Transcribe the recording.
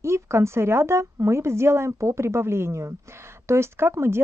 И в конце ряда мы сделаем по прибавлению. То есть как мы делаем.